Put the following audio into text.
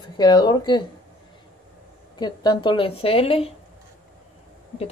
Refrigerador que tanto le cele.